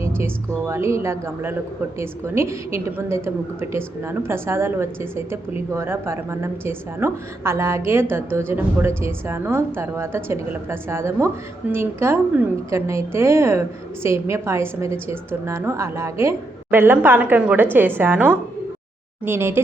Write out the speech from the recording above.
చేసుకోవాలి. ఇలా గమలాలకు కొట్టేసుకొని ఇంటి ముందు అయితే ముగ్గు పెట్టేసుకున్నాను. ప్రసాదాలు వచ్చేసి అయితే పులిహోర, పరమాన్నం చేశాను. అలాగే దద్దోజనం కూడా చేశాను. తర్వాత శనగల ప్రసాదము, ఇంకా ఇక్కడనైతే సేమియా పాయసం అయితే చేస్తున్నాను. అలాగే బెల్లం పానకం కూడా చేశాను. నేనైతే.